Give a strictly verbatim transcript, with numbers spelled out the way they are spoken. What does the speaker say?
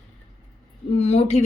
मोठी.